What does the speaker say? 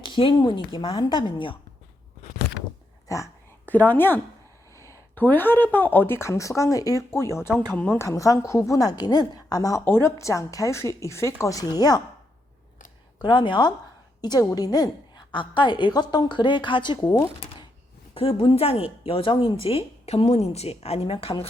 기행문이기만 한다면요. 자, 그러면 돌하르방 어디 감수광을 읽고 여정, 견문, 감상 구분하기는 아마 어렵지 않게 할 수 있을 것이에요. 그러면 이제 우리는 아까 읽었던 글을 가지고 그 문장이 여정인지 견문인지 아니면 감상